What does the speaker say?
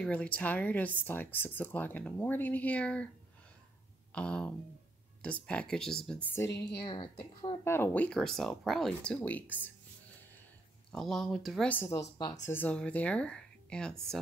Really tired. It's like 6 o'clock in the morning here. This package has been sitting here, I think, for about a week or so, probably 2 weeks, along with the rest of those boxes over there. And so